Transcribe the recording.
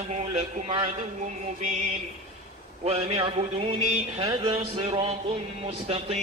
لكم عدو مبين. وأن اعبدوني هذا صراط مستقيم.